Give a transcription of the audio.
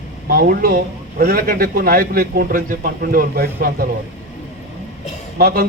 మా ఊళ్ళో ప్రజల కంటే ఎక్కువ నాయకులు ఎక్కువ ఉంటారని చెప్పి అంటుండేవాళ్ళు బయట ప్రాంతాల వాళ్ళు. మాకు.